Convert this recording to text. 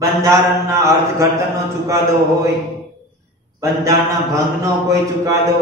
બંધારણના અર્થઘટનનો ચુકાદો હોય, બંધારણના ભંગનો કોઈ ચુકાદો.